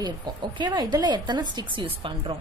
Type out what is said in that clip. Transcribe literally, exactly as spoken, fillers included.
இருக்கும். ஓகேவா? இதில் எத்தனை ஸ்டிக்ஸ் யூஸ் பண்ணுறோம்?